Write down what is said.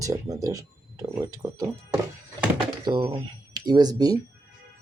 আপনাদের ওয়েট কত। তো ইউএসবি।